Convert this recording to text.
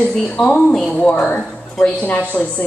Is the only war where you can actually sleep.